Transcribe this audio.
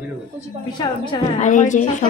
আর এই যে।